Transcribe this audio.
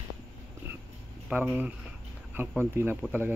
Parang ang konti na po talaga.